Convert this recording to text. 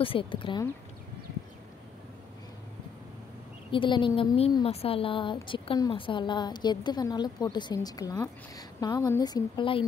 சேர்த்துக்கிறேன். இதில் நீங்கள் மீன் மசாலா, சிக்கன் மசாலா எது வேணாலும் போட்டு செஞ்சுக்கலாம். நான் வந்து சிம்பிளாக.